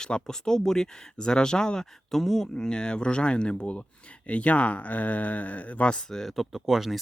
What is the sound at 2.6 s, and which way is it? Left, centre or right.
Speech, centre.